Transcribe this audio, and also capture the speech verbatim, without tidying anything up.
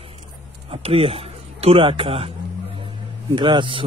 A prije Turaka grad su.